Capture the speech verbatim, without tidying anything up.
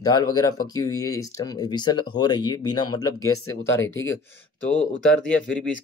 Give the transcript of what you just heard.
दाल वगैरह पकी हुई है, इस टाइम विसल हो रही है बिना मतलब गैस से उतारे, ठीक है। तो उतार दिया फिर भी।